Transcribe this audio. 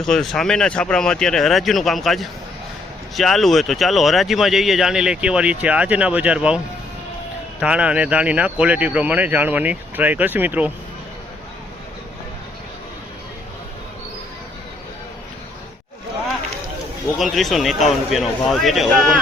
સામેના છાપરામાં અત્યારે હરાજીનું કામકાજ ચાલુ હોય, તો ચાલો હરાજીમાં જઈએ, જાણી લે કેવા રહી છે આજના બજાર ભાવ. ધાણા અને ધાણીના ક્વોલિટી પ્રમાણે જાણવાની ટ્રાય કરશે મિત્રો. 2951 રૂપિયાનો ભાવ છે.